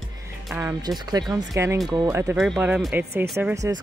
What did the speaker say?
Just click on scan and go. At the very bottom, it says services.